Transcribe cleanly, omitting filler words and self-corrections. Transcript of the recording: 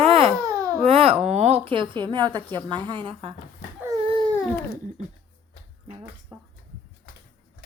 왜? อ๋อโอเคโอเคไม่เอาตะเกียบไม้ให้นะคะ 알았어.